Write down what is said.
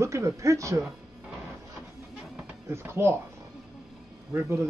Look at the picture, it's cloth. Red Bull.